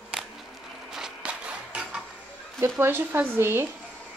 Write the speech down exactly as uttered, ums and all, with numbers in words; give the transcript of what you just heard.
Depois de fazer